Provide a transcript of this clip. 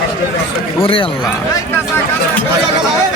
ওরে আল্লাহ।